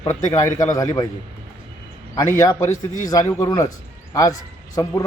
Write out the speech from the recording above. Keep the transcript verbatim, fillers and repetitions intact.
प्रत्येक नागरिकाला झाली पाहिजे. आणि या परिस्थितीची जाणीव करूनच आज संपूर्ण.